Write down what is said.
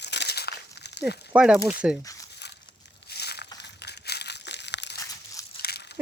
কয়টা পড়ছে?